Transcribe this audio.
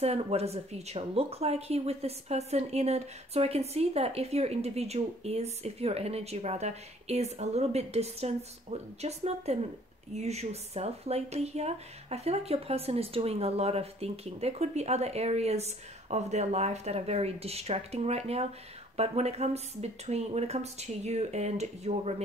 What does the future look like here with this person in it? So I can see that if your individual is, if your energy rather, is a little bit distant or just not the usual self lately here, I feel like your person is doing a lot of thinking. There could be other areas of their life that are very distracting right now, but when it comes to you and your